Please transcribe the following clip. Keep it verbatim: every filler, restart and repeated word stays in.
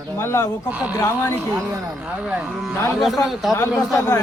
మళ్ళా ఒక్కొక్క గ్రామానికి నాలుగు బస్తాలు నాలుగు బస్తాలు.